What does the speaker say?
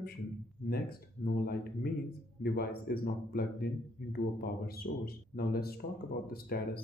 Next, no light means device is not plugged in into a power source. Now let's talk about the status.